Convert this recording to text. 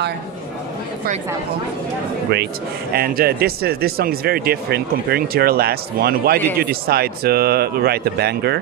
For example. Great. And this song is very different comparing to your last one. Why did you decide to write a banger?